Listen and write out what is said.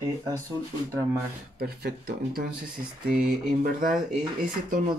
Azul ultramar, perfecto. Entonces, en verdad, ese tono.